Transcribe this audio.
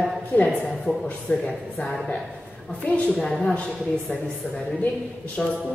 90 fokos szöget zár be. A fénysugár másik része visszaverődik, és az